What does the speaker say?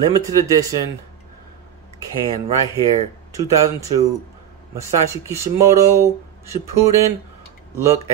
Limited edition can right here, 2002, Masashi Kishimoto, Shippuden. Look